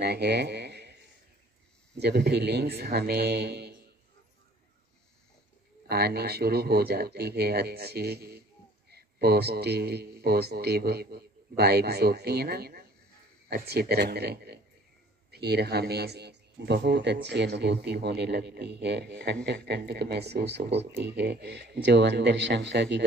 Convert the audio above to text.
है। जब फीलिंग्स हमें आनी शुरू हो जाती है, अच्छी पॉजिटिव वाइब्स होती है ना, अच्छी तरंगें, फिर हमें बहुत अच्छी अनुभूति होने लगती है, ठंडक ठंडक महसूस होती है। जो अंदर शंका की।